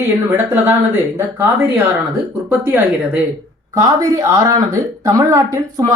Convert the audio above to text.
என்னும் இடத்துலதானது இந்த காவிரி ஆறானது உற்பத்தி ஆகிறது. காவிரி ஆறானது தமிழ்நாட்டில் சுமார்